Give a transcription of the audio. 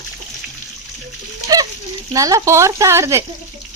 நல்லா ஃபோர்ஸா வருது.